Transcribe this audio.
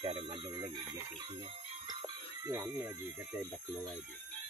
Cara madung lagi dia tu. Nuan lagi kata bas mawai dia.